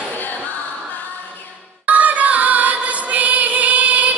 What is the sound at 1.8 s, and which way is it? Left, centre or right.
Music, right.